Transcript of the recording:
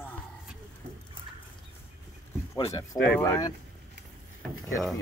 What is that, 4, Stay, bud. Ryan? Catch me.